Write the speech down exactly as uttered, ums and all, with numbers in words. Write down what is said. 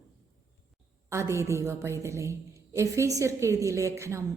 അതേ ദൈവ പൈതലേ, എഫേസ്യർക്ക് എഴുതിയ ലേഖനം.